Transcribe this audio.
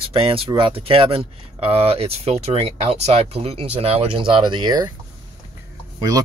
Expands throughout the cabin. It's filtering outside pollutants and allergens out of the air. We look